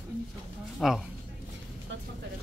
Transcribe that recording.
Oh.